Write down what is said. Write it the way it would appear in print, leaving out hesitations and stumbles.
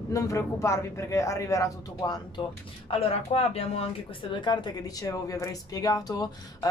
Non preoccuparvi perché arriverà tutto quanto. Allora, qua abbiamo anche queste due carte che dicevo vi avrei spiegato.